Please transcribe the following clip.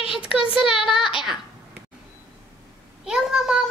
حتكون سنة رائعة. يلا ماما.